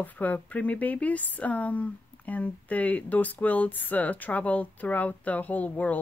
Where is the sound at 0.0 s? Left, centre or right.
Left.